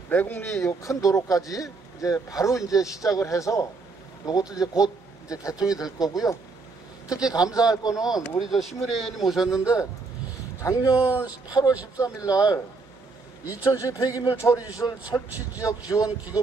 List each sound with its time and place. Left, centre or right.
0.1 s speech: left
0.8 s speech: left
7.3 s speech: left
8.4 s speech: centre
10.6 s speech: left
11.2 s speech: left
12.0 s speech: left
13.7 s speech: left
14.7 s speech: left